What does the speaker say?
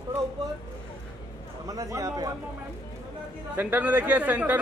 थोड़ा ऊपर। तमन्ना जी यहाँ पे, सेंटर में देखिए, सेंटर।